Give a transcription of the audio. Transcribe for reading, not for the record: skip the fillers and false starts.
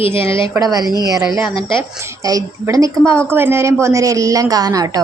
ഈ ജനലിൽ കൂടെ വലിഞ്ഞു കയറല്. എന്നിട്ട് ഇവിടെ നിൽക്കുമ്പോൾ അവൾക്ക് വരുന്നവരെയും പോകുന്നവരെയും എല്ലാം കാണാം കേട്ടോ.